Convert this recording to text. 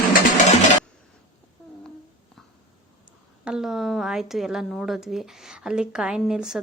ಅಲ್ಲೂ ಆಯಿತು, ಎಲ್ಲ ನೋಡಿದ್ವಿ. ಅಲ್ಲಿ ಕಾಯಿನ್ ನಿಲ್ಸೋದು.